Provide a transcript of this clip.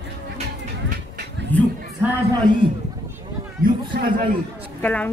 6442 6442. กำลัง